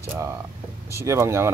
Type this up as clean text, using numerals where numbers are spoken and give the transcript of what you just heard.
자, 시계 방향은.